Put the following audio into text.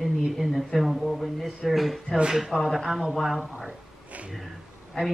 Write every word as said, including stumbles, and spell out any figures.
In the in the film, or when Nisser tells his father, "I'm a wild heart." Yeah. I mean.